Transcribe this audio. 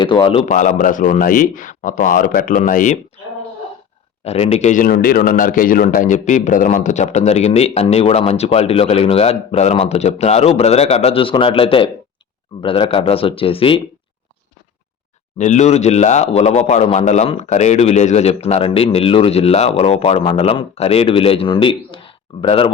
సేతువాలు, పాలబ్రాసులు ఉన్నాయి. మొత్తం 6 పెట్టలు ఉన్నాయి. 2 కేజీల నుండి 2.5 కేజీలు ఉంటాయని చెప్పి బ్రదర్ మనతో చెప్పడం జరిగింది. అన్నీ కూడా మంచి క్వాలిటీలో కలిగినగా బ్రదర్ మనతో చెప్తున్నారు. బ్రదర్ యొక్క అడ్రస్ చూసుకున్నట్లయితే బ్రదర్ యొక్క అడ్రస్ వచ్చేసి నెల్లూరు జిల్లా ఉలవపాడు మండలం కరేడు విలేజ్గా చెప్తున్నారండి. నెల్లూరు జిల్లా ఉలవపాడు మండలం కరేడు విలేజ్ నుండి బ్రదర్.